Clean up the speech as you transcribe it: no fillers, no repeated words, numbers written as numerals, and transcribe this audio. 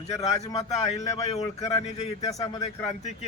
म्हणजे राजमाता अहिल्याबाई होळकरांनी जे इतिहासामध्ये क्रांती केली.